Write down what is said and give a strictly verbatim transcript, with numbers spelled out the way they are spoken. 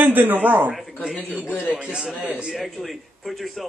Than the wrong? Cause nigga, he good at kissing ass. You actually put yourself.